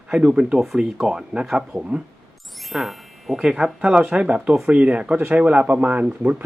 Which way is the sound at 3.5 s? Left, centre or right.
Right.